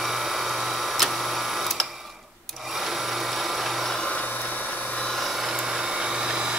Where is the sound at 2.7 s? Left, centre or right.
Centre.